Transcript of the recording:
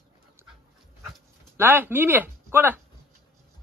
来，咪咪过来。